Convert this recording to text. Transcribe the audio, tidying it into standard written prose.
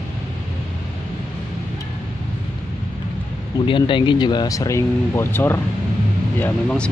Kemudian tangki juga sering bocor. Ya memang.